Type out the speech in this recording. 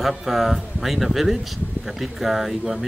Hapa Maina Village katika Igwamiti.